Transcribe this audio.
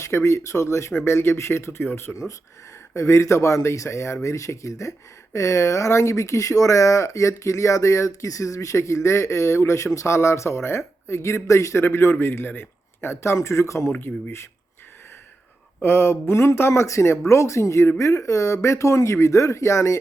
Başka bir sözleşme, belge bir şey tutuyorsunuz. Veri tabanındaysa eğer veri şekilde. Herhangi bir kişi oraya yetkili ya da yetkisiz bir şekilde ulaşım sağlarsa oraya girip değiştirebiliyor verileri. Yani tam çocuk hamur gibi bir iş. Bunun tam aksine blok zinciri bir beton gibidir. Yani.